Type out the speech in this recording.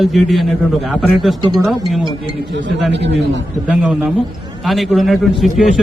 జీడీ అనేటువంటి ఒక ఆపరేటర్స్ తో కూడా మేము దీన్ని చేసేదానికి మేము సిద్ధంగా ఉన్నాము. కానీ ఇక్కడ ఉన్నటువంటి సిచ్యుయేషన్.